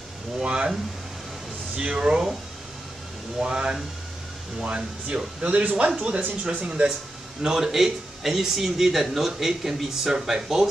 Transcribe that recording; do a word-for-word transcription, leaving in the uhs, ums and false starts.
One, zero, one, one, zero. Though there is one two that's interesting, and that's node eight, and you see indeed that node eight can be served by both.